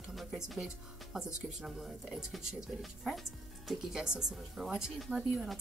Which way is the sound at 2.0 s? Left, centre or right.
Centre.